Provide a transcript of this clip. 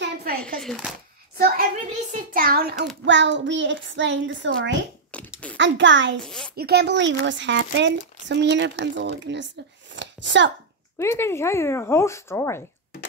Time for it, so everybody sit down and while we explain the story. And guys, you can't believe what's happened. So me and Rapunzel are gonna. So we're gonna tell you the whole story.